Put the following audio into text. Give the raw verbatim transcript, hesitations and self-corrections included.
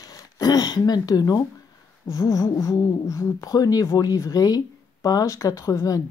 Maintenant, vous, vous, vous, vous prenez vos livrets, page quatre-vingt-deux.